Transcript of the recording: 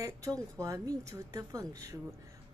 中华民族的风俗。